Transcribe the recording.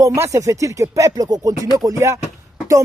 Comment se fait-il que peuple kocontinue kolia?